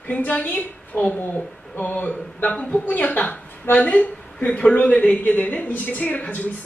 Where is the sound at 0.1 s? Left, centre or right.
Left.